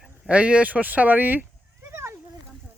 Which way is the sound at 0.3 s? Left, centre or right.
Right.